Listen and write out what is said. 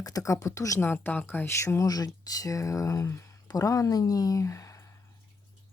Така потужна атака, що можуть поранені.